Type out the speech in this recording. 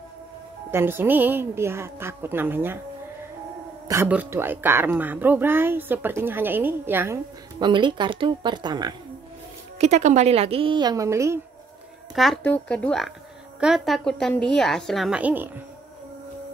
Dan di sini dia takut namanya tabur tuai karma. Bro Bray, sepertinya hanya ini yang memilih kartu pertama. Kita kembali lagi yang memilih kartu kedua. Ketakutan dia selama ini.